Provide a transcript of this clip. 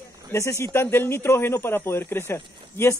Necesitan del nitrógeno para poder crecer. Y es